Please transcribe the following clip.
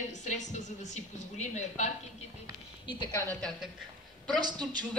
средства, за да си позволиме паркингите и така нататък. Просто човек.